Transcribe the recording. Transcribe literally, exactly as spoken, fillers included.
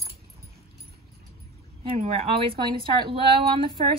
And we're always going to start low on the first.